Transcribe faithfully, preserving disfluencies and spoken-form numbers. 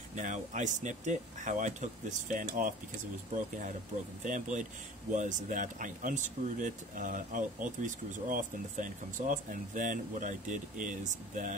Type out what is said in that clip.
Now, I snipped it. How I took this fan off, because it was broken, I had a broken fan blade, was that I unscrewed it. Uh, all, all three screws are off, then the fan comes off, and then what I did is that